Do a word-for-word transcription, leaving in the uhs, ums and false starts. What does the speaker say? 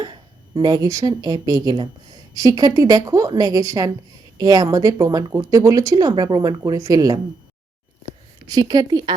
Negation এ পেয়ে গেলাম। শিক্ষার্থী দেখো, নেগেশন এ আমাদের প্রমাণ করতে বলেছিল, আমরা প্রমাণ করে ফেললাম। শিক্ষার্থী।